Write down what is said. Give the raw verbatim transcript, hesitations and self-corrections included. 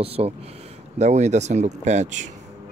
So that way it doesn't look patched.